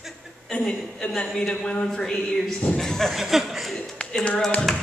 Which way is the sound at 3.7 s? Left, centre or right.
Left.